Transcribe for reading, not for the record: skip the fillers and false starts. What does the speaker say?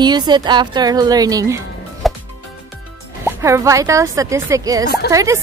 Use it after learning. Her vital statistic is 36.